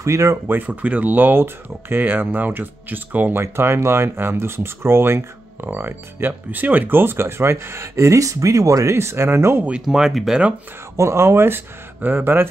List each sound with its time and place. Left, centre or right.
0.0 s speech: right
0.5 s speech: right
9.7 s speech: centre
11.0 s speech: right